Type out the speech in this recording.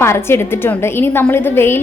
പറിച്ചെടുത്തിട്ടുണ്ട്. ഇനി നമ്മളിത് വെയിൽ